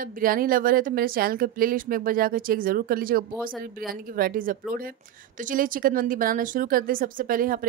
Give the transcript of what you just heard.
Biryani lover है तो मेरे चैनल के प्लेलिस्ट में एक बार जाकर चेक ज़रूर कर लीजिएगा, बहुत सारी बिरयानी की वैरायटीज़ अपलोड है। तो चलिए चिकन मंदी बनाना शुरू करते हैं। सबसे पहले यहाँ पर।